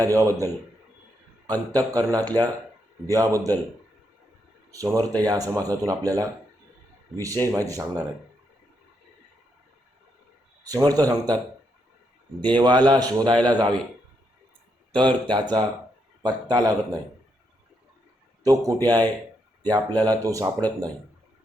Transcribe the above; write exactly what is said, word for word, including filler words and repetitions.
देवाबद्दल, अंतःकरणातल्या देवाबद्दल समर्थ या समासातून आपल्याला विशेष माहिती सांगणार आहेत. समर्थ सांगतात, देवाला शोधायला जावे तर त्याचा पत्ता लागत नाही. तो कुठे आहे ते आपल्याला तो सापडत नाही.